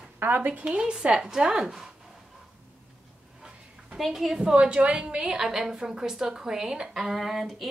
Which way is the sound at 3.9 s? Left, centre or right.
Centre.